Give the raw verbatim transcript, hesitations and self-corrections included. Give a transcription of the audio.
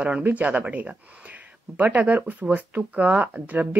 भी ज़्यादा बढ़ेगा। बट अगर उस वस्तु का द्रव्य।